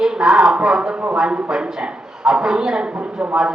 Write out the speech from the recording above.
நான் அப்போ வந்தப்போ வாங்கி படித்தேன். அப்பயும் எனக்கு புரிஞ்ச மாதிரி.